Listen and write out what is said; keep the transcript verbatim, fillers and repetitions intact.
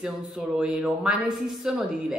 Un solo elo, ma ne esistono di diversi.